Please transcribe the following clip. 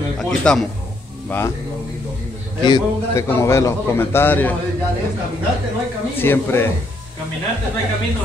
Aquí estamos, va. Aquí usted como ve los comentarios. Siempre. Caminante no hay camino.